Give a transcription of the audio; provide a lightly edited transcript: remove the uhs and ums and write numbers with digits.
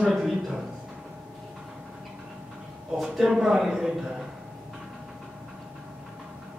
Liters of temporary airtime.